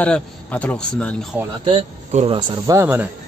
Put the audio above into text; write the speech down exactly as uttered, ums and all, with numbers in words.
Patolog qismlarining holati ko'raverasizlar va mana.